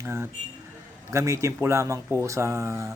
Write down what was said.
At gamitin po lamang po sa